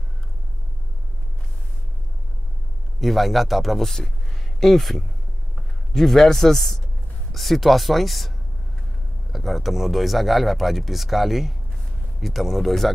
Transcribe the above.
E vai engatar para você. Enfim, diversas situações. Agora estamos no 2H, ele vai parar de piscar ali. E estamos no 2H.